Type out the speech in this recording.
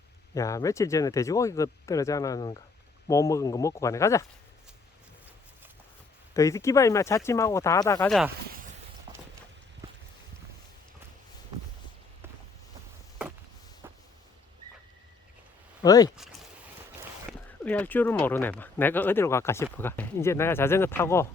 야, 며칠 전에 돼지고기 그 떨어져 놨는 거 못 먹은 거 먹고 가네. 가자. 더 이 새끼 봐, 임마. 찾지 말고 다 하다 가자. 어이. 할 줄을 모르네. 막. 내가 어디로 갈까 싶어가. 이제 내가 자전거 타고.